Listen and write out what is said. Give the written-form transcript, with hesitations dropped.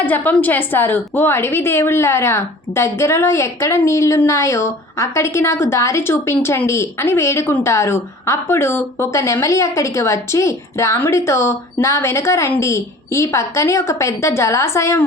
జపం చేస్తారు. ఓ అడవి దేవుళ్ళారా, దగ్గరలో ఎక్కడ నీళ్లున్నాయో అక్కడికి నాకు దారి చూపించండి అని వేడుకుంటారు. అప్పుడు ఒక నెమలి అక్కడికి వచ్చి రాముడితో, నా వెనుక రండి, ఈ పక్కనే ఒక పెద్ద జలాశయం.